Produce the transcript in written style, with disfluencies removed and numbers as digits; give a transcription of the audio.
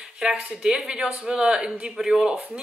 Graag studeervideo's willen in die periode of niet.